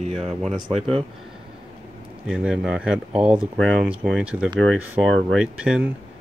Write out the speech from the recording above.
1S LiPo. And then I had all the grounds going to the very far right pin.